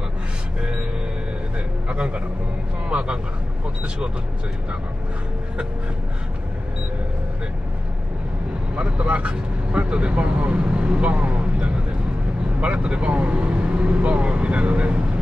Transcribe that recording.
ね、あかんから、ほんまあかんから、こんな仕事じゃ言うたらあかん。ね、パレットばっかり、パレットでボーン、ボーンみたいなね、パレットでボーン、ボーンみたいなね。